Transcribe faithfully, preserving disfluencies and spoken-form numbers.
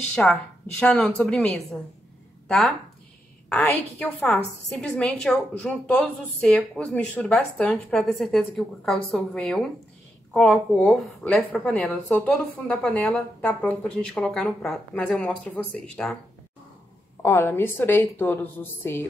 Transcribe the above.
Chá, de chá não, de sobremesa, tá? Aí, o que que eu faço? Simplesmente eu junto todos os secos, misturo bastante pra ter certeza que o cacau dissolveu. Coloco o ovo, levo pra panela. Sou todo o fundo da panela, tá pronto pra gente colocar no prato. Mas eu mostro pra vocês, tá? Olha, misturei todos os secos.